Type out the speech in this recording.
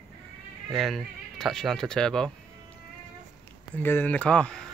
And then attach it onto turbo and get it in the car.